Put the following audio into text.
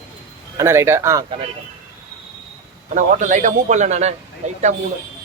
அண்ணா லைட்டாக கண்ணாடி அண்ணா ஹோட்டல் லைட்டாக மூவ் பண்ணல நானே லைட்டாக மூவ்.